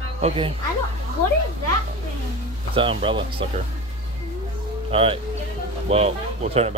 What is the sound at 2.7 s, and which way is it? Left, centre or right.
Speech, centre.